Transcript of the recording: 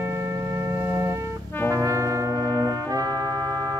(no speech)